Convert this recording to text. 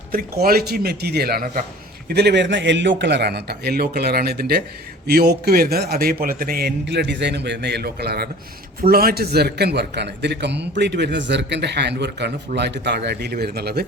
ഇത്രയും ക്വാളിറ്റി മെറ്റീരിയലാണ് കേട്ടോ. ഇതിൽ വരുന്ന യെല്ലോ കളറാണ് കേട്ടോ. യെല്ലോ കളറാണ് ഇതിന്റെ യോക്ക് വരുന്നത്. അതേപോലെ തന്നെ എൻഡിലെ ഡിസൈനും വരുന്ന യെല്ലോ കളറാണ്. ഫുള്ളായിട്ട് ജെർക്കൻ വർക്കാണ്. ഇതിൽ കംപ്ലീറ്റ് വരുന്ന ജെർക്കന്റെ ഹാൻഡ് വർക്കാണ് ഫുള്ളായിട്ട് താഴെ അടിയിൽ വരുന്നുള്ളത്.